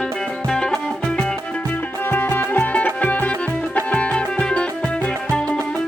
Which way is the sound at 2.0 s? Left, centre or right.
Left.